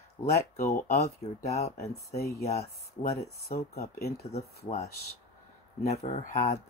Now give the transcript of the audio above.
Let go of your doubt and say yes. Let it soak up into the flesh. Never had.